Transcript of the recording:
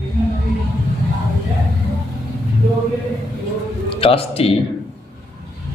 কাজটি।